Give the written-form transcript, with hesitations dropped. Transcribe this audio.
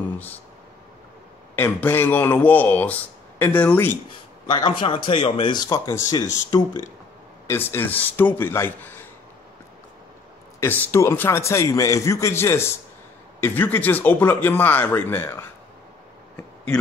And bang on the walls and then leave. Like, I'm trying to tell y'all, man, this fucking shit is stupid. It's stupid. Like, it's stupid. I'm trying to tell you, man, if you could just open up your mind right now, you